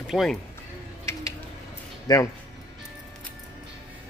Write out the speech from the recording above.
Plane. Down.